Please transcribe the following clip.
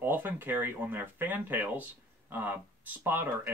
Often carry on their fantails spotter